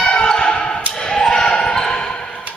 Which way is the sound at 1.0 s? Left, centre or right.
Left.